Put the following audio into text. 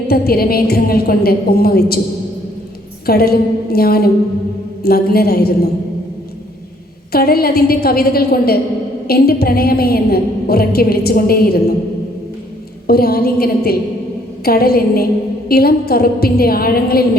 തിരമേഘങ്ങൾ കൊണ്ട് ഉമ്മ വെച്ചു. കടലും ഞാനും നഗ്നരായിരുന്നു. കടൽ അതിന്റെ കവിതകൾ കൊണ്ട് എന്റെ പ്രണയമേ എന്ന് ഉറക്കെ വിളിച്ചുകൊണ്ടേയിരുന്നു. ഒരാലിംഗനത്തിൽ കടൽ എന്നെ ഇളം കറുപ്പിന്റെ ആഴങ്ങളിൽ.